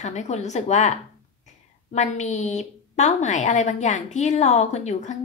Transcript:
ทำให้คุณรู้สึกว่า มันมีเป้าหมายอะไรบางอย่างที่รอคุณอยู่ข้าง